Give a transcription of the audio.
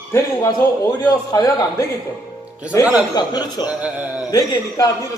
데리고 가서 오히려 사회화가 안 되게끔. 계속 내 개니까, 그렇죠. 예. 내 개니까 니들.